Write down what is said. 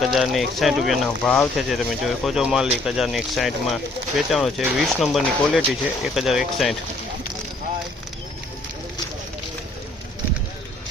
1061 રૂપિયાના ભાવ છે. તમે જોઈ શકો છો, માલ 1061માં વેચાણો છે. 20 નંબરની ક્વોલિટી છે, 1061.